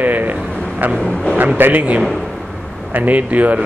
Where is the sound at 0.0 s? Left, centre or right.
Right.